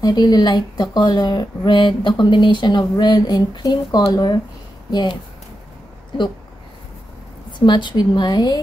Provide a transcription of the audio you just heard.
I really like the color red, the combination of red and cream color. Yeah, look, it's matched with my